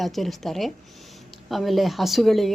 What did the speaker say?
ಆಚರಿಸ್ತಾರೆ. ಆಮೇಲೆ ಹಸುಗಳಿಗೆ.